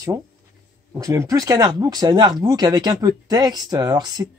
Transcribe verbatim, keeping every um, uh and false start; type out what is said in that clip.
Donc c'est même plus qu'un artbook, c'est un artbook avec un peu de texte. Alors c'est